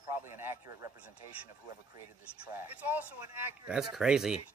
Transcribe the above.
Probably an accurate representation of whoever created this track. It's also an accurate That's crazy.